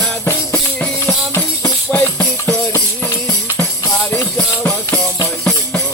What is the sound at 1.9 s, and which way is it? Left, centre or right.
Music, left.